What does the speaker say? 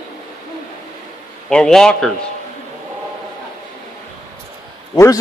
Or walkers. Where's